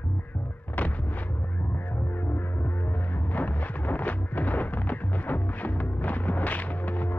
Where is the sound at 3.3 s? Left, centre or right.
Left.